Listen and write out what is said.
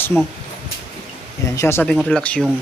Mo. Yan, siya sabi ko relax yung.